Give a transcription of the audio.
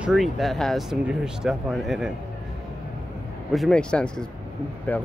Street that has some Jewish stuff on in it, which makes sense because